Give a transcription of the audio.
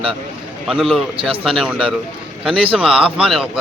పనులు చేస్తూనే ఉండారు. కనీసం ఆహ్వానం ఒక.